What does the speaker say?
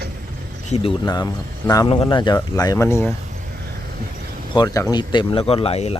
ที่ดูดน้ำครับ น้ำมันก็น่าจะไหลมานี่นะ พอจากนี้เต็มแล้วก็ไหลไหล